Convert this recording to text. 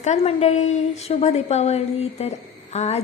नमस्कार मंडळी, शुभ दीपावली. तर आज